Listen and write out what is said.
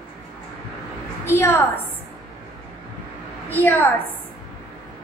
Ears, ears.